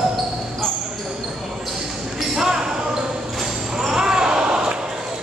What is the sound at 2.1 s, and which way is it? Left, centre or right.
Basketball bounce, centre.